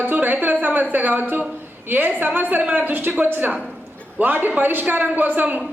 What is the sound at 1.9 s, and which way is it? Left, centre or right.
Speech, right.